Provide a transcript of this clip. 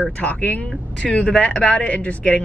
Talking to the vet about it and just getting